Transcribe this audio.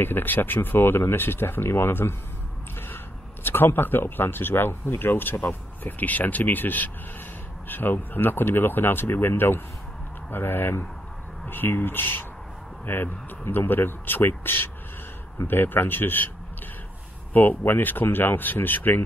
Make an exception for them, and this is definitely one of them. It's a compact little plant as well, only grows to about 50 centimetres, so I'm not going to be looking out of my window at a huge number of twigs and bare branches. But when this comes out in the spring,